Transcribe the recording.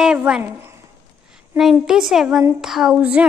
7 97,000.